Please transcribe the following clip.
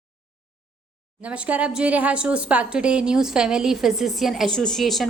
નમસ્કાર, આપ જોઈ રહ્યા છો Spark Today News. Family Physician Association.